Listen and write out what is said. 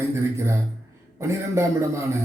மறைந்திருக்கிறார். 12ஆம் இடமான